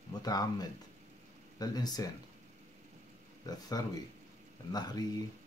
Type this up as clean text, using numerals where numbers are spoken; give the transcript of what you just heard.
متعمد للإنسان للثروة النهرية.